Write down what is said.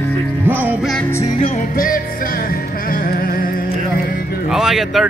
All back to your bedside. I like it 30.